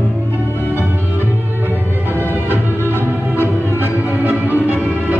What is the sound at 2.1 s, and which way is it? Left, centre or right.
Music, right.